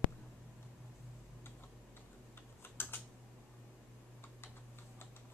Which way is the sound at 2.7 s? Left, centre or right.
Left.